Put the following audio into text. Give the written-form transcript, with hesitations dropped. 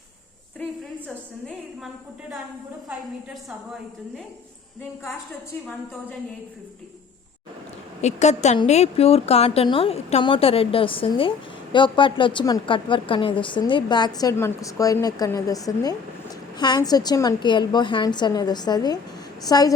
Three frills వస్తుంది. ఇది మనం కుట్టడానికి కూడా 5 మీటర్స్ అబవ్ అవుతుంది. దీని కాస్ట్ వచ్చి 1850. ఇక్కత్ అండి, pure cotton, tomato red వస్తుంది. యోక్ పార్ట్లో వచ్చి మనకు కట్ వర్క్ అనేది వస్తుంది. బ్యాక్ సైడ్ మనకు స్క్వేర్ నెక్ అనేది వస్తుంది. హ్యాండ్స్ వచ్చి మనకి ఎల్బో హ్యాండ్స్ అనేది వస్తుంది. సైజ్.